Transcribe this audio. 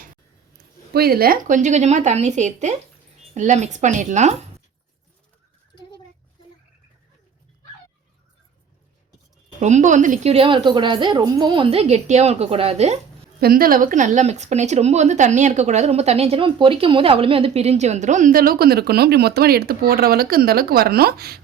இப்போ இதில் கொஞ்சம் கொஞ்சமாக தண்ணி சேர்த்து நல்லா மிக்ஸ் பண்ணிடலாம். ரொம்ப வந்து லிக்யூடியாகவும் இருக்கக்கூடாது, ரொம்பவும் வந்து கெட்டியாகவும் இருக்கக்கூடாது. எந்த அளவுக்கு நல்லா மிக்ஸ் பண்ணியாச்சு. ரொம்ப வந்து தண்ணியாக இருக்கக்கூடாது. ரொம்ப தண்ணியாக இருந்துச்சுன்னா பொரிக்கும் போது அவ்வளவுமே வந்து பிரிஞ்சு வந்துடும். இந்த அளவுக்கு வந்து இருக்கணும். இப்படி மொத்தமாக எடுத்து போடுற அளவுக்கு இந்த அளவுக்கு வரணும்.